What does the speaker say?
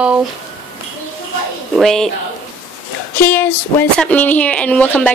Wait. Hey guys, what's happening here, and welcome back.